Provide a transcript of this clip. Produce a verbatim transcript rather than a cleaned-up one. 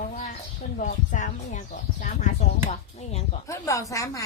บอกว่าเพิ่นบอกสามอหย่างก่อนสามหาสองบ่ไม่อหย่างก่อน เพิ่นบอกสามหา